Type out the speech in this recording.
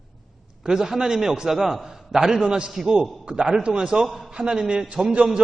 그래서 하나님의 역사가 나를 변화시키고 그 나를 통해서 하나님의 점점점.